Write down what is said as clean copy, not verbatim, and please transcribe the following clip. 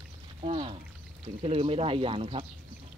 สิ่งที่ลืมไม่ได้อีกอย่างนึงครับ